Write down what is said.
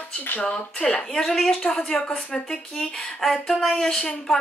To tyle. Jeżeli jeszcze chodzi o kosmetyki, to na jesień.